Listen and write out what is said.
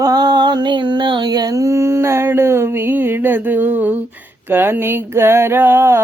నిన్ను ఎన్నడు వీడదు, కనికరా.